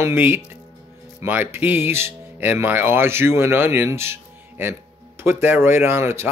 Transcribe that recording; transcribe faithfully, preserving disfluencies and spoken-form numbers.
Meat, my peas, and my au jus and onions, and put that right on the top.